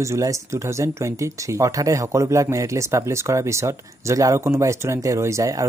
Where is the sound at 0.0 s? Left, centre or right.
Right.